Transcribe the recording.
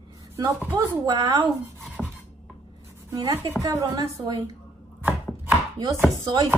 No, pues wow. Mira qué cabrona soy. Yo sí soy.